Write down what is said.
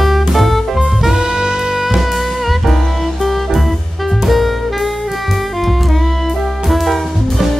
(no speech)